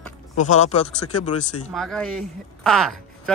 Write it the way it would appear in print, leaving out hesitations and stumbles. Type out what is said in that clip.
Vou falar pro Elton que você quebrou isso aí. Maga aí. Ah!